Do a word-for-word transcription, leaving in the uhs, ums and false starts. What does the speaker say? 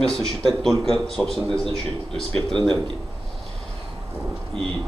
Сосчитать только собственное значение, то есть спектр энергии. И